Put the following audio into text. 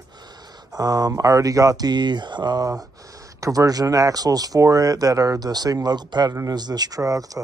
I already got the conversion axles for it that are the same lug pattern as this truck.